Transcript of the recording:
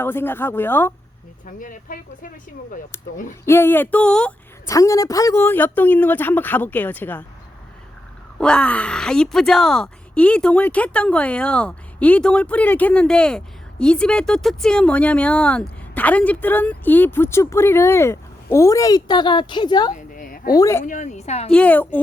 생각하고요. 네, 작년에 팔고 새로 심은 거 옆동. 예. 또 작년에 팔고 옆동 있는 걸 한번 가볼게요, 제가. 와, 이쁘죠? 이 동을 캤던 거예요. 이 동을 뿌리를 캤는데 이 집의 또 특징은 뭐냐면 다른 집들은 이 부추 뿌리를 오래 있다가 캐죠? 네네. 한 오래- 5년 이상. 예.